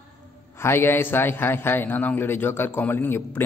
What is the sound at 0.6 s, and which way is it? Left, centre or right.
A man's voice, left.